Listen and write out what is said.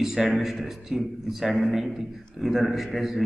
इस साइड में स्ट्रेस थी, इस साइड में नहीं थी, तो इधर स्ट्रेस।